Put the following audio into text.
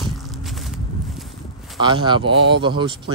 I have all the host plants.